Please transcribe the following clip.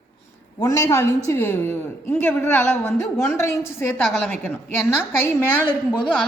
1.25 inch இங்கே விடுற அளவு வந்து 1.5 இன்ச்சு சேர்த்து அகலம் வைக்கணும். ஏன்னா கை மேலே இருக்கும்போது.